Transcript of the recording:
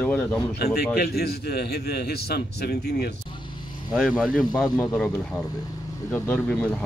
ولد عمره And they killed 17. his son, 17 years. هاي معلم بعد ما ضرب الحربة، اجت ضربة من.